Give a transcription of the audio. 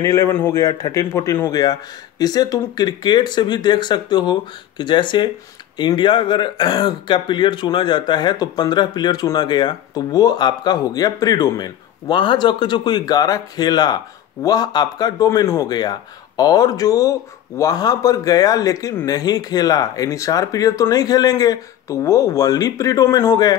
11 हो गया, 13 14 हो गया। इसे तुम क्रिकेट से भी देख सकते हो कि जैसे इंडिया अगर का प्लेयर चुना जाता है तो 15 प्लेयर चुना गया तो वो आपका हो गया प्रीडोमेन। वहाँ जाकर जो कोई 11 खेला वह आपका डोमेन हो गया, और जो वहाँ पर गया लेकिन नहीं खेला, यानी 4 प्लेयर तो नहीं खेलेंगे, तो वो ओनली प्रीडोमेन हो गए।